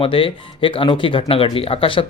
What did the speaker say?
एक अनोखी घटना घडली. आकाशात.